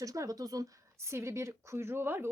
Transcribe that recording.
Çocuklar, vatozun sivri bir kuyruğu var ve